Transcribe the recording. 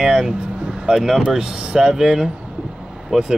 And a number 7 with a